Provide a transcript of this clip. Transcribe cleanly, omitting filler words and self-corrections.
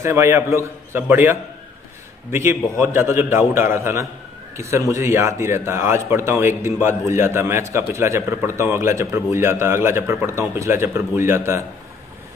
कैसे हैं भाई आप लोग, सब बढ़िया? देखिए बहुत ज़्यादा जो डाउट आ रहा था ना कि सर मुझे याद नहीं रहता, आज पढ़ता हूँ एक दिन बाद भूल जाता है, मैथ्स का पिछला चैप्टर पढ़ता हूँ अगला चैप्टर भूल जाता है, अगला चैप्टर पढ़ता हूँ पिछला चैप्टर भूल जाता है।